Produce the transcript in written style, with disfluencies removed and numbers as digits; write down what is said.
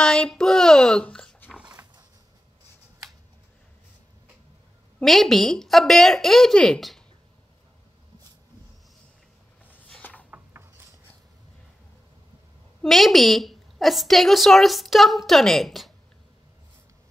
My book. Maybe a bear ate it. Maybe a stegosaurus stomped on it.